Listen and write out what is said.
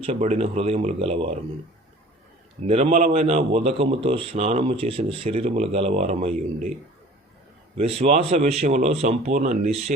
బడిన హృదయములు గలవారమును, నిర్మలమైన ఉదకముతో స్నానము చేసిన శరీరములు గలవారమై ఉండి, విశ్వాస విషయములో సంపూర్ణ.